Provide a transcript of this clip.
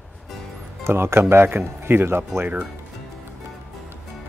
Then I'll come back and heat it up later.